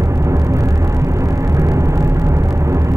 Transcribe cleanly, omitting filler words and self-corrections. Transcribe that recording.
(no speech)